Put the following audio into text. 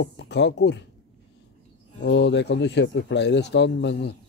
Kroppkakor. Og det kan du kjøpe flere stand, men.